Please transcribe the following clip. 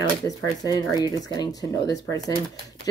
With this person, or you're just getting to know this person.